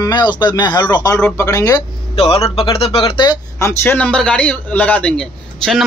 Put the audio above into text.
में, उस पर मैं हॉल रोड पकड़ेंगे, तो हॉल रोड पकड़ते पकड़ते हम 6 नंबर गाड़ी लगा देंगे। 6 नंबर।